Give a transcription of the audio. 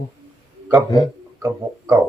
กับ 6 กับ 69